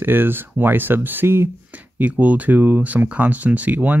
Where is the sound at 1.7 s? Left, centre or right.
Right.